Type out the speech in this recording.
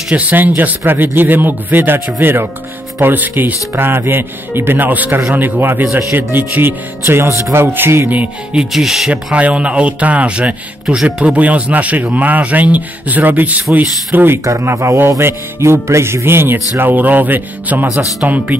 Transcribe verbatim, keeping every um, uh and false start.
Sędzia sprawiedliwy mógł wydać wyrok w polskiej sprawie i by na oskarżonych ławie zasiedli ci, co ją zgwałcili i dziś się pchają na ołtarze, którzy próbują z naszych marzeń zrobić swój strój karnawałowy i upleść wieniec laurowy, co ma zastąpić.